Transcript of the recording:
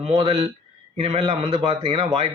மோதல் இனிமேல்லாம் வந்து பார்த்தீங்கன்னா வாய்ப்பு.